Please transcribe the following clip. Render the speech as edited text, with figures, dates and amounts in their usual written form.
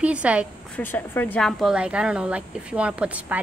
Piece, like for example, like I don't know, like if you want to put Spider.